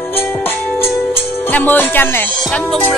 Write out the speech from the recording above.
50% nè, đánh bung.